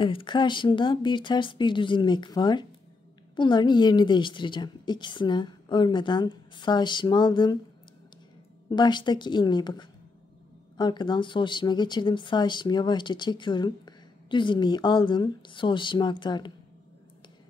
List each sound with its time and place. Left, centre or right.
0.0 s speech: left
8.6 s speech: centre